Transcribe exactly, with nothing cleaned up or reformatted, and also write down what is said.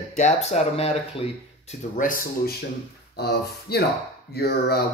Adapts automatically to the resolution of, you know, your uh,